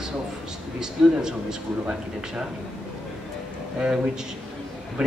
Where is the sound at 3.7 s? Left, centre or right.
Centre.